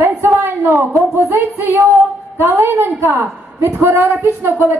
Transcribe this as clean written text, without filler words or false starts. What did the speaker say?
Танцювальну композицію «Калинонька» від хореографічного колективу.